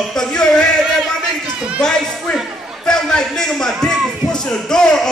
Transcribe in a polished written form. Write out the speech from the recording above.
Motherfucker. You ever had that, my nigga? Just a vice grip. Felt like, nigga, my dick was pushing a door.